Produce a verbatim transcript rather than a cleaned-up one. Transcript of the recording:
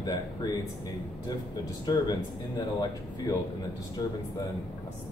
That creates a, dif- a disturbance in that electric field, and that disturbance then